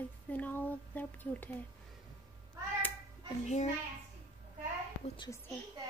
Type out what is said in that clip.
In all of their beauty. I'm here with Tristan.